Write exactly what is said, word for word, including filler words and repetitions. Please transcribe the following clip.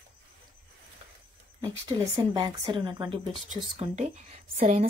Next lesson back side ఉన్నటువంటి bits చూసుకుంటే సరైన.